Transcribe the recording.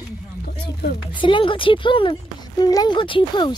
Got two pulls. So Len got two pulls. Len got two pulls.